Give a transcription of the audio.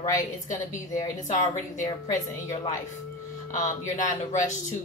Right? It's going to be there, and it's already there, present in your life. You're not in a rush to